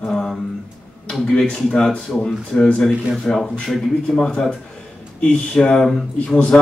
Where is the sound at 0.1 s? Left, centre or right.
Centre.